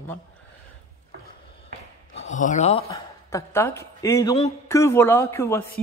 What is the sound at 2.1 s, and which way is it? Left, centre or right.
Speech, left.